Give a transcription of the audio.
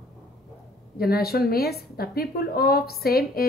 Generation means the people of same.